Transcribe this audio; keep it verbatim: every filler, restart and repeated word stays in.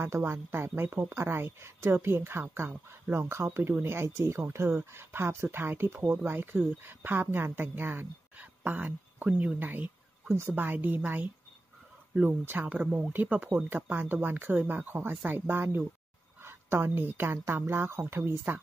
านตะวันแต่ไม่พบอะไร เจอเพียงข่าวเก่า ลองเข้าไปดูในไอจีของเธอ ภาพสุดท้ายที่โพสต์ไว้คือภาพงานแต่งงาน ปาน คุณอยู่ไหน คุณสบายดีไหม ลุงชาวประมงที่ประพลกับปานตะวันเคยมาขออาศัยบ้านอยู่ ตอนหนีการตามล่าของทวีศักดิ์